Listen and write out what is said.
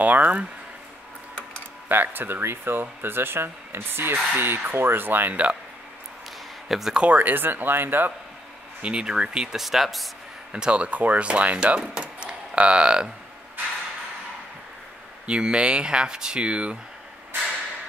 Arm back to the refill position and see if the core is lined up. If the core isn't lined up, you need to repeat the steps until the core is lined up. You may have to